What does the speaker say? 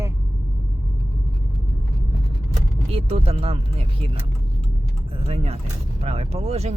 І тут нам необхідно зайняти праве положення.